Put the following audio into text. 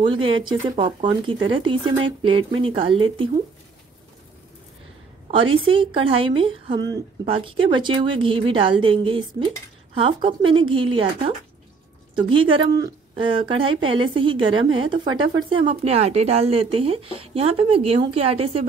फूल गए अच्छे से पॉपकॉर्न की तरह। तो इसे मैं एक प्लेट में निकाल लेती हूँ और इसी कढ़ाई में हम बाकी के बचे हुए घी भी डाल देंगे। इसमें हाफ कप मैंने घी लिया था। तो घी गरम, कढ़ाई पहले से ही गरम है, तो फटाफट से हम अपने आटे डाल देते हैं। यहाँ पे मैं गेहूं के आटे से